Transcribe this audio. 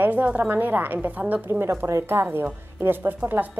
De otra manera, empezando primero por el cardio y después por las